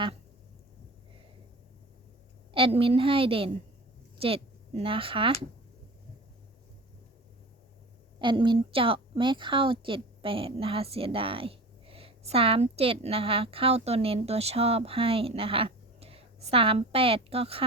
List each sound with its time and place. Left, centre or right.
2.5 s a woman's voice: right
8.2 s a woman's voice: centre